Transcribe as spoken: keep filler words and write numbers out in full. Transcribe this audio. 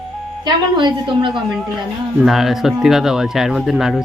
কেমন হয়েছে তোমরা কমেন্টে জানাও। না, সত্যি কথা বল, চায়ের মধ্যে নাড়ু।